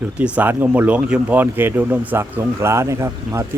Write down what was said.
อยู่ที่ศาลกรมหลวงชุมพรเขตอุดมศักดิ์สงขลานะครับมาที่